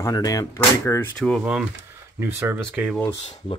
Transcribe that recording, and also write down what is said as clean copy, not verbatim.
100 amp breakers, two of them, new service cables.